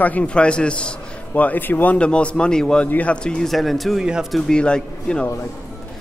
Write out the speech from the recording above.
Tracking prices, well, if you want the most money, well, you have to use LN2, you have to be like, you know, like